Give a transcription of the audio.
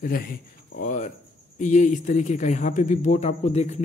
रहे। और ये इस तरीके का यहाँ पे भी बोट आपको देखने।